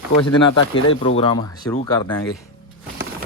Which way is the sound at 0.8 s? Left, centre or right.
Centre.